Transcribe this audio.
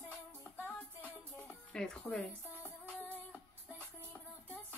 Elle est trop belle.